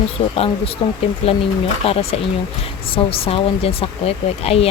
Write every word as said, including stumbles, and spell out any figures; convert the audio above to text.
Suka ang gustong timpla ninyo para sa inyong sausawan dyan sa kwek-kwek. Ayan.